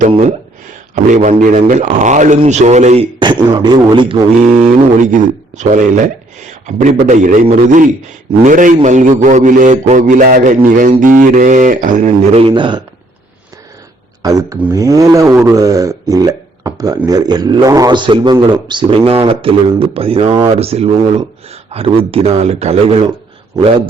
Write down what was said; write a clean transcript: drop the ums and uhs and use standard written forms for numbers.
அப்படியே வண்டினங்கள் ஆளும் சோலை அப்படியே ஒலிக்கும், வீணு ஒலிக்குது சோலையில. அப்படிப்பட்ட இடைமருதில் நிறை மல்கு கோவிலே கோவிலாக நிகழ்ந்தீரே. அது நிறைனா அதுக்கு மேல ஒரு இல்லை. அப்ப எல்லா செல்வங்களும் சிவஞானத்திலிருந்து 16 செல்வங்களும் 64 கலைகளும் உலகத்தில்.